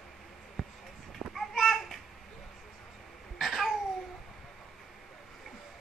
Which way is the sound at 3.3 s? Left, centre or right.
Centre.